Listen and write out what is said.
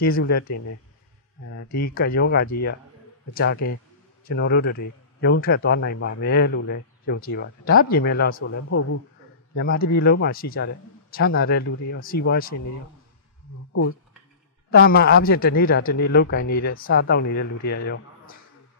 ကျေးဇူးလည်းတင်တယ်။အဲဒီကပ်ရောဂါကြီးကမကြာခင်ကျွန်တော်တို့တွေရုန်းထွက်သွားနိုင်ပါမယ်လို့လည်းယုံကြည်ပါတယ်။ဒါပြင်မဲ့လားဆိုလည်းမဟုတ်ဘူး။မြန်မာပြည်လုံးမှာရှိကြတဲ့ချမ်းသာတဲ့လူတွေရောစီးပွားရှင်တွေရောကိုတာမန်အားဖြင့်တနေ့တာတနေ့လုပ်ကိုင်နေတဲ့စားသောက်နေတဲ့လူတွေရော။